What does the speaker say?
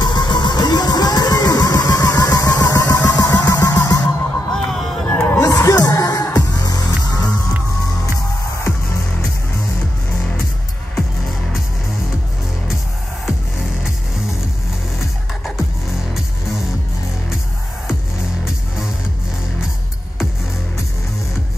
Are you guys ready? Let's go!